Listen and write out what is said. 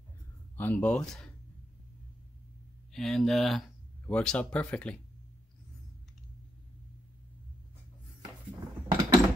on both, and it works out perfectly.